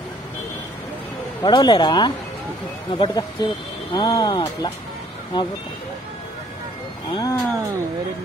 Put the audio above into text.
పడవలేరా? పట్టుకో, అట్లా. వెరీ.